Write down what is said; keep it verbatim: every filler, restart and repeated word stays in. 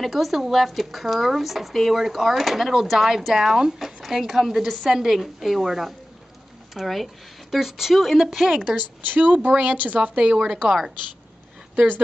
It goes to the left, it curves, it's the aortic arch, and then it'll dive down and come the descending aorta. All right? There's two, in the pig, there's two branches off the aortic arch. There's the